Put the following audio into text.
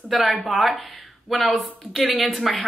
That I bought when I was getting into my